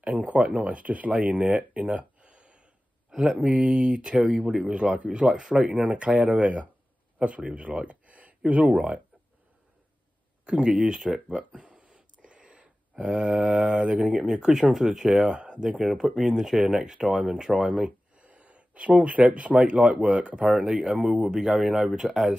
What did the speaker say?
And quite nice, just laying there in a... Let me tell you what it was like. It was like floating on a cloud of air. That's what it was like. It was all right. Couldn't get used to it, but they're going to get me a cushion for the chair. They're going to put me in the chair next time and try me. Small steps make light work, apparently, and we will be going over to Az.